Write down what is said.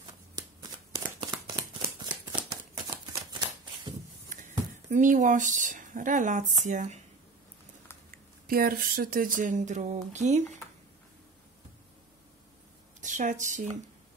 Miłość, relacje. Pierwszy tydzień, drugi, trzeci.